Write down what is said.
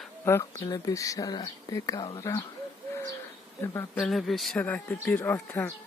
Bax, belə bir şəraitdə qalıram. Bax, belə bir şəraitdə bir otaq.